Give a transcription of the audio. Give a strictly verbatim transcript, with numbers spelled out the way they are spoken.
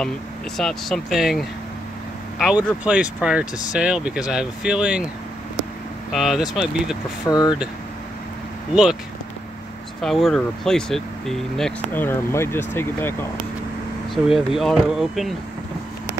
Um, it's not something I would replace prior to sale because I have a feeling uh, this might be the preferred look. So if I were to replace it, the next owner might just take it back off. So we have the auto open.